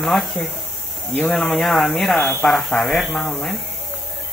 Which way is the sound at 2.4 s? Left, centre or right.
Centre.